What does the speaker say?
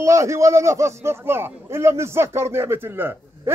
والله ولا نفس نطلع الا بنتذكر نعمة الله.